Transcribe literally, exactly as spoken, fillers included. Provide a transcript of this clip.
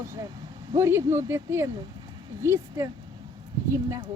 Бо рідну дитину їсти їм не.